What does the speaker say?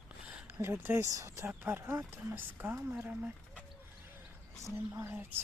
Людей з фотоапаратами, з камерами знімають.